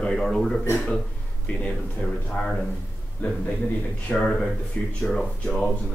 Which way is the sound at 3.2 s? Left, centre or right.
Left.